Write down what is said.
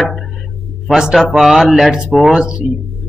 First of all, let's suppose.